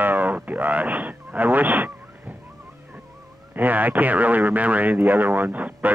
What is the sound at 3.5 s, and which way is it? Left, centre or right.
Speech, right.